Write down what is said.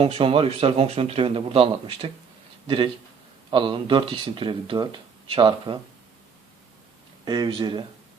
Fonksiyon var. Üstel fonksiyon türevini de burada anlatmıştık. Direkt alalım. 4x'in türevi 4 çarpı e üzeri.